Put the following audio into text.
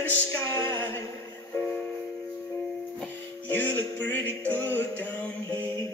The sky. You look pretty good down here.